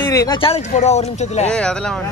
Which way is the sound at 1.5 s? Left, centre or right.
Centre.